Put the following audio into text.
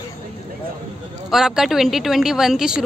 और आपका 2021 की शुरू।